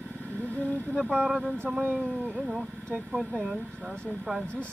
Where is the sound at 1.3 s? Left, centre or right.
Centre.